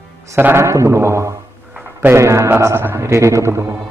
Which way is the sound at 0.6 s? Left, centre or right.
Right.